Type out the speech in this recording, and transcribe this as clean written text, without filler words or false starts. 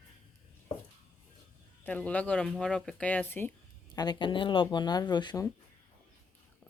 তেলগুলো গরম হওয়ার অপেক্ষায় আছি। আর এখানে লবণ আর রসুন।